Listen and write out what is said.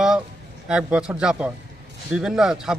এক বছর যাবত বিভিন্ন।